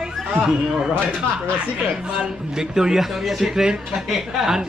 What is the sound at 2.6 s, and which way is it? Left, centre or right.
A man's voice, centre.